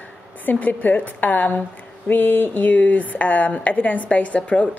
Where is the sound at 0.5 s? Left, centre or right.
Left.